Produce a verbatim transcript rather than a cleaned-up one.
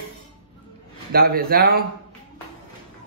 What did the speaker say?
Davizão.